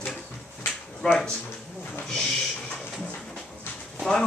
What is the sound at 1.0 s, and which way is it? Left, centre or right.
Speech, left.